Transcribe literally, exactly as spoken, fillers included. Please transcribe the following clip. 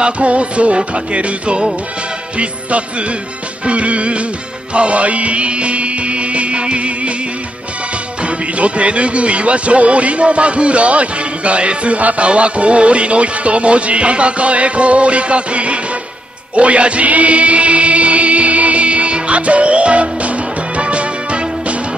こそかけるぞ。必殺ブルーハワイ。首の手ぬぐいは勝利のマフラー、翻す旗は氷の一文字。戦え氷かき親父。あちょー。